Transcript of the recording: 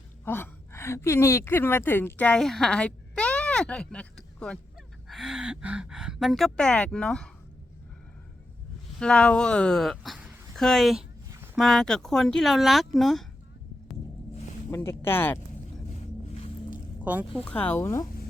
พอพี่นีขึ้นมาถึงใจหายแป๊ะเลยนะทุกคน มันก็แปลกเนาะ เราเคยมากับคนที่เรารักเนาะ บรรยากาศของภูเขาเนาะ